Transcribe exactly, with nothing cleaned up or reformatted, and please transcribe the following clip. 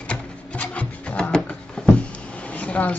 Так, сразу.